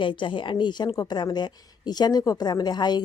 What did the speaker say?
घ्यायचा आहे आणि ईशान कोपऱ्यामध्ये हा एक.